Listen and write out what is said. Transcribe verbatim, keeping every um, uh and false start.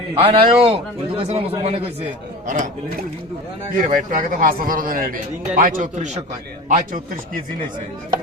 আয় নাই ও হিন্দু কইছে না মুসলমানে কইছে? আরে কি রে ভাই, একটু আগে তো পাঁচ হাজার দেন এডি। ভাই চৌত্রিশশো কয়, ভাই চৌত্রিশ কি জিনিস?